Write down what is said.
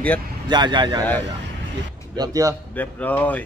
Biết. Dạ. Đẹp chưa? Đẹp rồi.